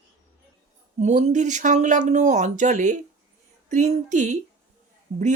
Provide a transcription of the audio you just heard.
মন্দির সংলগ্ন অঞ্চলে তিনটি।